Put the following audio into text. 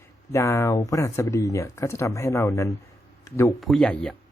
ดาวพฤหัสบดีเนี่ยก็จะทำให้เรานั้น ดุผู้ใหญ่อะ